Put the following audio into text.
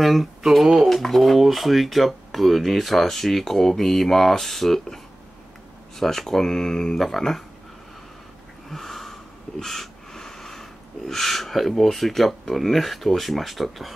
メントを防水キャップに差し込みます。差し込んだかな。よし。よし。はい、防水キャップにね、通しましたと。